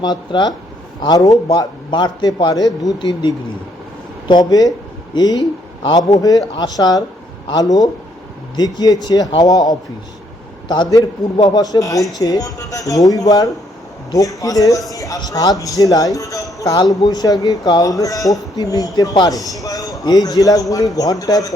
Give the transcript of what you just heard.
তাপমাত্রা আরও বাড়তে পারে 2-3 ডিগ্রি। তবে এই আবহে আশার আলো দেখিয়েছে হাওয়া অফিস। তাদের পূর্বাভাসে বলছে, রবিবার দক্ষিণের 7 জেলায় কালবৈশাখীর কারণে স্বস্তি মিলতে পারে। এই জেলাগুলি ঘন্টায়।